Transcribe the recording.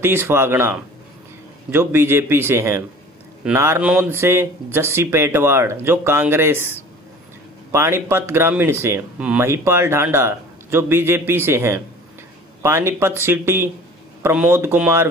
सतीश फागना जो बीजेपी से हैं। नारनौंद से जस्सी पेटवाड़ जो कांग्रेस। पानीपत ग्रामीण से महिपाल ढांडा जो बीजेपी से हैं। पानीपत सिटी प्रमोद कुमार।